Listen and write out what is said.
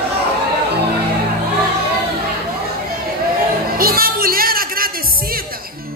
Uma mulher agradecida.